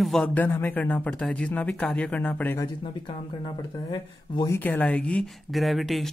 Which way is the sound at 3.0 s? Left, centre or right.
Left.